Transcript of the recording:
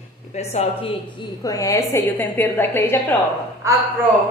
O pessoal que conhece aí o tempero da Cleide aprova. Aprova.